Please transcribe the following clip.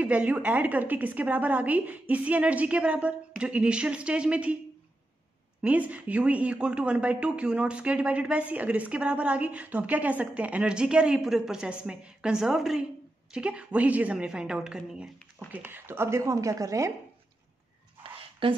Value add करके किसके बराबर आ गई, इसी एनर्जी के बराबर जो इनिशियल स्टेज में थी। Means U equal to 1/2 Q naught square divided by C, अगर इसके बराबर आ गई तो हम क्या कह सकते हैं, एनर्जी क्या रही पूरे प्रोसेस में, कंजर्व्ड रही। ठीक है, वही चीज हमने फाइंड आउट करनी है। ओके, तो अब देखो हम क्या कर रहे हैं।